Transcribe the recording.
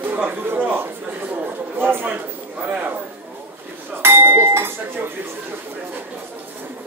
Так, Дубро, Умань, Марева.